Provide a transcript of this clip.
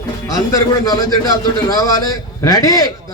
అందరు కూడా నల్ల జెండాలతో రావాలి. రెడీ.